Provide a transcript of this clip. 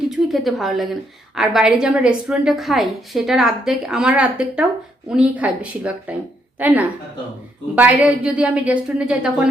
কিছুই খেতে ভালো লাগে না। আর বাইরে যে আমরা রেস্টুরেন্টে খাই সেটার অর্ধেক, আমার অর্ধেকটাও উনিই খায় বেশিরভাগ টাইম, তাই না? বাইরে যদি আমি রেস্টুরেন্টে যাই তখন।